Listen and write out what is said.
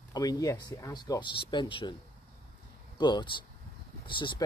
I mean, yes, it has got suspension, but the suspension